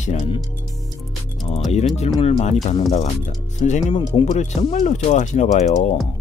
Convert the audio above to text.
씨는 이런 질문을 많이 받는다고 합니다. 선생님은 공부를 정말로 좋아하시나 봐요.